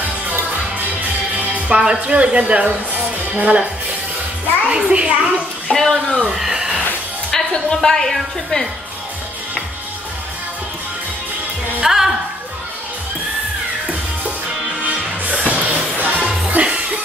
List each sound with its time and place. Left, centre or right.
1.7 s a woman's voice: centre
4.6 s a woman's voice: right
5.7 s a woman's voice: centre
6.3 s a sound: centre
7.2 s a woman's voice: centre
11.8 s music: centre
15.3 s music: right